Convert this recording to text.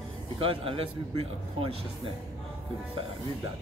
Because unless we bring a consciousness to the fact that we black.